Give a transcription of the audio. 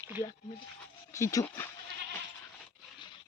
Chichu.